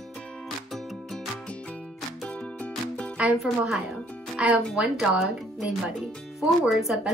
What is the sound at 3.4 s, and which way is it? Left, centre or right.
Speech, centre.